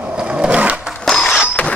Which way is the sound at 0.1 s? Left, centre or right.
Right.